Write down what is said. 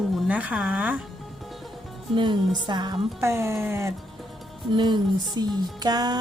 0นะคะ 138 149